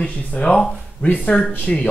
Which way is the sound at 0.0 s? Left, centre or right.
Left.